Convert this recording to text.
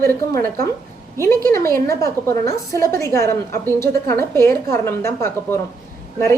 அனைவருக்கும் வணக்கம். இன்னைக்கு நம்ம என்ன பார்க்க போறோம்னா சிலப்பதிகாரம் அப்படின்றதுக்கான பெயர் காரணம் தான் பார்க்க போறோம். நிறைய